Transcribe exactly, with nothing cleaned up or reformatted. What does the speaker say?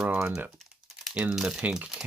In the pink.